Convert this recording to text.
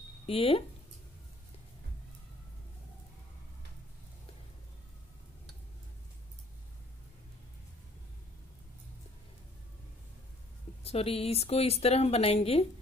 ये सॉरी, इसको इस तरह हम बनाएंगे।